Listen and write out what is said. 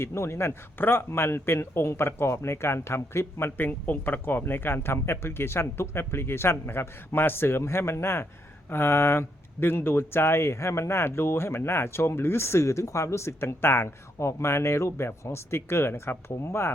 สิทธิ์นู่นนี่นั่น เพราะมันเป็นองค์ประกอบในการทำคลิป มันเป็นองค์ประกอบในการทำแอปพลิเคชันทุกแอปพลิเคชันนะครับ มาเสริมให้มันน่า ดึงดูดใจให้มันน่าดูให้มันน่าชม หรือสื่อถึงความรู้สึกต่างๆ ออกมาในรูปแบบของสติกเกอร์นะครับ ผมว่า